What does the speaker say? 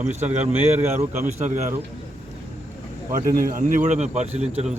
Commissioner గారు, mayor గారు, commissioner గారు వాటిని అన్నీ కూడా మేము పరిశీలించడం.